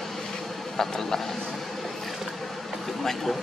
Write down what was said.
Patelak. Cuma.